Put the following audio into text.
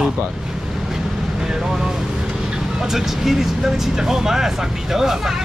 100。我剩一支你是当70块买啊，送你得啊，送。